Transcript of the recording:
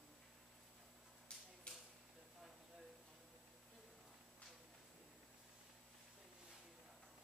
Table the final vote on whether to approve or not until the next meeting. So you can do that.